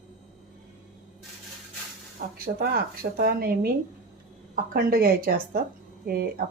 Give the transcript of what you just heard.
अक्षता नेहमी अखंड घ्यायच्या असतात. हे.